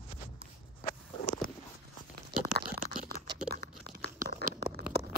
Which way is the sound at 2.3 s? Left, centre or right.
Right.